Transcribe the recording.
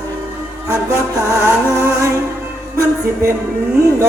คันบ่ตาย มันสิเป็นด